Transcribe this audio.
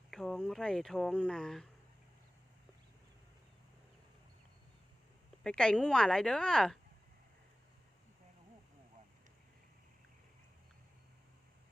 ท้องไร่ท้องนา ไปไก่งัวหลายเด้อ